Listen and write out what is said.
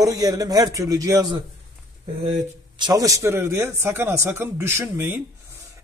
Gerilim her türlü cihazı çalıştırır diye sakın ha sakın düşünmeyin.